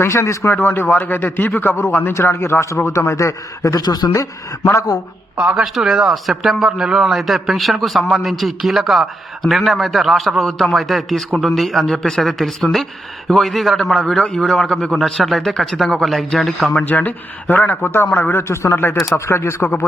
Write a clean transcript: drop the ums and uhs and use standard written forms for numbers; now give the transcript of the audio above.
Pension తీసుకునేటువంటి వారికి అయితే తీపి కబురు అందించడానికి రాష్ట్ర ప్రభుత్వం అయితే ఎదురు చూస్తుంది. మనకు ఆగస్టు లేదా సెప్టెంబర్ నెలలోనైతే పెన్షన్కు సంబంధించి కీలక నిర్ణయం అయితే రాష్ట్ర ప్రభుత్వం అయితే తీసుకుంటుంది అని చెప్పేసి అయితే తెలుస్తుంది. ఇగో ఇది కాబట్టి మన వీడియో. ఈ వీడియో కనుక మీకు నచ్చినట్లయితే ఖచ్చితంగా ఒక లైక్ చేయండి, కామెంట్ చేయండి. ఎవరైనా కొత్తగా మన వీడియో చూస్తున్నట్లయితే సబ్స్క్రైబ్ చేసుకోకపోతే.